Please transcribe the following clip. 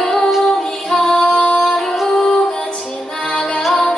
조용히 하루가 지나가네.